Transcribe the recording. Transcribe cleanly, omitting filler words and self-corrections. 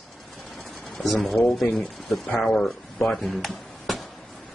As I'm holding the power button.